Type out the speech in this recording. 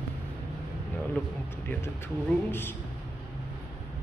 Now look into the other two rooms.